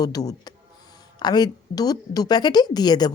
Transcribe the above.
দুধ। আমি দুধ দু প্যাকেটই দিয়ে দেবো।